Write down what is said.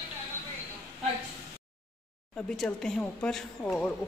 अभी चलते हैं ऊपर और।